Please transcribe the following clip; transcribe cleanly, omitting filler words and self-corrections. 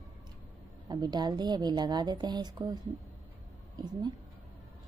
अभी डाल दिए, अभी लगा देते हैं इसको इसमें।